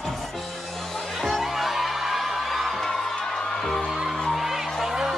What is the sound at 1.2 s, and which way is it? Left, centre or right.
Music, centre.